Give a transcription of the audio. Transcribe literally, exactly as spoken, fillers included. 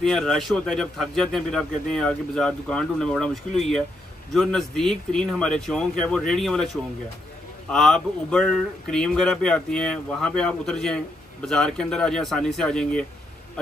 हैं, रश होता है, जब थक जाते हैं फिर आप कहते हैं आगे बाजार दुकान ढूंढने में बड़ा मुश्किल हुई है। जो नज़दीक तरीन हमारे चौक है वो रेडियो वाला चौक है। आप उबर करीम वगैरह पे आती हैं, वहाँ पे आप उतर जाएँ, बाज़ार के अंदर आ जाएँ, आसानी से आ जाएंगे।